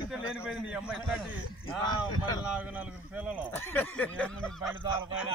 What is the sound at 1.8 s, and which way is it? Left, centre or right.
Speech, centre.